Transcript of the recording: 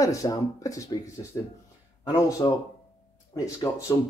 Better sound, better speaker system, and also it's got some